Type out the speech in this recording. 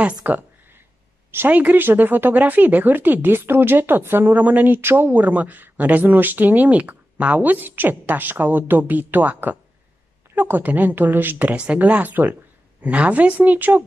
Și ai grijă de fotografii, de hârtii, distruge tot, să nu rămână nicio urmă. În rest nu știi nimic. Mă auzi? Ce taci ca o dobitoacă? Locotenentul își drese glasul. N-aveți nicio